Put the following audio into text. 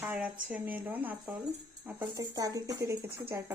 আর আছে মেলন, আপেলটা একটু আগে কেটে রেখেছি, যার।